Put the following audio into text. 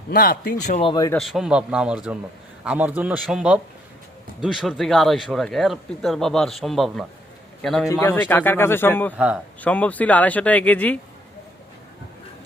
না, 300 বাবা এটা সম্ভব না আমার জন্য। আমার জন্য সম্ভব 200 থেকে 250 টাকা, এর পিতার বাবা আর সম্ভব না। কেন আমি ঠিক আছে, কাকার কাছে সম্ভব। হ্যাঁ, সম্ভব ছিল 250 টাকা কেজি।